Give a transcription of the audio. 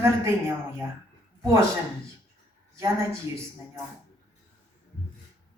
Твердиня моя, Боже мій, я надіюсь на нього.